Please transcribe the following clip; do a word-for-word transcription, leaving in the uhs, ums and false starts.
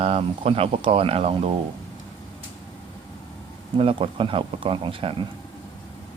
ค้นหาอุปกรณ์อ่ะลองดู เมื่อเรากดค้นหาอุปกรณ์ของฉัน